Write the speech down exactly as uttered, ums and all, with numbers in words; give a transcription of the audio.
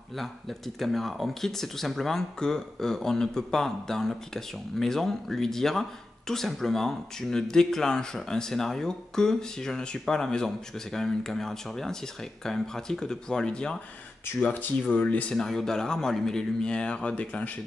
Là, la petite caméra HomeKit, c'est tout simplement que euh, on ne peut pas dans l'application maison lui dire tout simplement tu ne déclenches un scénario que si je ne suis pas à la maison, puisque c'est quand même une caméra de surveillance, il serait quand même pratique de pouvoir lui dire tu actives les scénarios d'alarme, allumer les lumières, déclencher.